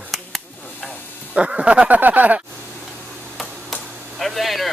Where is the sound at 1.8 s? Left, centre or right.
Right.